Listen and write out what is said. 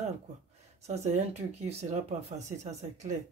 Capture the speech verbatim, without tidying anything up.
Quoi. Ça, c'est un truc qui ne sera pas facile, ça c'est clair.